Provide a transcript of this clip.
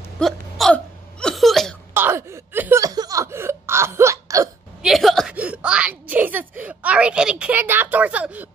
Oh, Jesus, are we getting kidnapped or something?